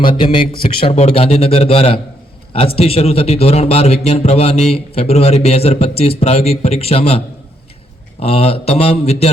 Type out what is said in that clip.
માધ્યમિક શિક્ષણ બોર્ડ ગાંધીનગર દ્વારા આજથી શરૂ થતી ધોરણ 12 વિજ્ઞાન પ્રવાહની ફેબ્રુઆરી 2025 પ્રાયોગિક પરીક્ષામાં તમામ વિદ્યાર્થી.